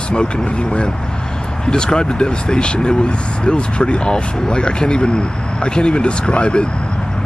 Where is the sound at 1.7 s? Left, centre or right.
Centre.